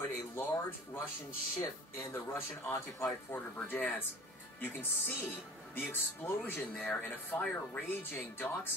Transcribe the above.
A large Russian ship in the Russian-occupied port of Berdyansk. You can see the explosion there and a fire raging docks.